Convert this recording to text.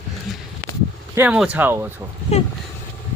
કેમ ઓછા આવો છો?